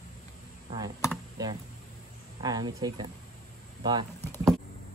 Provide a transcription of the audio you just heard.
Alright, there. Alright, let me take it. Bye.